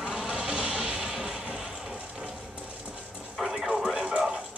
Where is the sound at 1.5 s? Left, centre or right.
Centre.